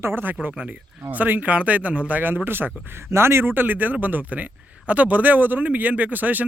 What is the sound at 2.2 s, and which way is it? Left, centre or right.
Speech, right.